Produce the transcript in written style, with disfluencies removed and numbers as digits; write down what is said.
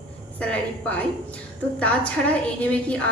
Salary পায়। তো তাছাড়া এএনএমে কি